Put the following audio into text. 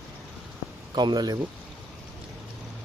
কমলা লেবু।